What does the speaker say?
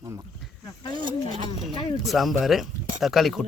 ஆமாம். சாம்பார், தக்காளி கூட்டு.